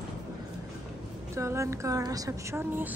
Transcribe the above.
Jalan ke resepsionis.